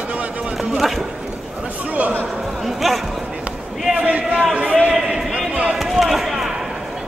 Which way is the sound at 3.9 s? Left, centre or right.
Right.